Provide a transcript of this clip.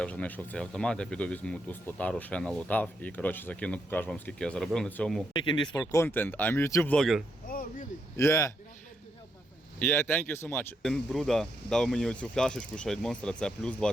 Я вже знайшов цей автомат, я піду візьму ту тару, що я налутав, і, коротше, закину, покажу вам, скільки я заробив на цьому. Making this for content, I'm YouTube blogger. Oh, really? Yeah. Then I'm glad to help, my friend. Yeah, thank you so much. Один бруда дав мені оцю фляшечку, що від монстра, це плюс.